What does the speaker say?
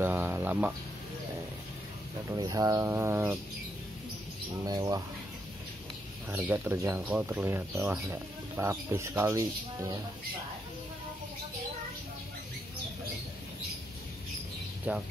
Lama, terlihat mewah, harga terjangkau, terlihat mewah ya, rapi sekali ya.